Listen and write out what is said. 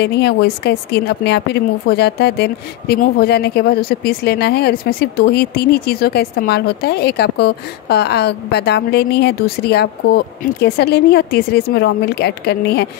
देनी है, वो इसका स्किन अपने आप ही रिमूव हो जाता है। Then remove हो जाने के बाद उसे पीस लेना है और इसमें सिर्फ दो ही तीन ही चीज़ों का इस्तेमाल होता है। एक आपको बादाम लेनी है, दूसरी आपको केसर लेनी है और तीसरी इसमें raw milk add करनी है।